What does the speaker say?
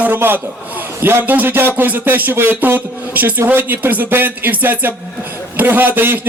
Громада. Я вам дуже дякую за те, що ви є тут, що сьогодні президент і вся ця бригада їхня.